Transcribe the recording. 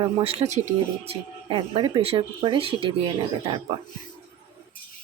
মশলা ছিটিয়ে দিচ্ছি। একবারে প্রেশার কুকারে সিটি দিয়ে নেবে তারপর।